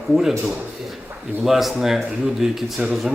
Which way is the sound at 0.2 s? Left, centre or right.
Centre.